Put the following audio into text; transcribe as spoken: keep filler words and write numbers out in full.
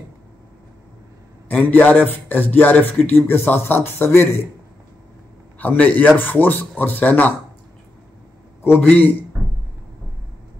NDRF, SDRF की team के साथ साथ सवेरे हमने एयरफोर्स और सेना को भी।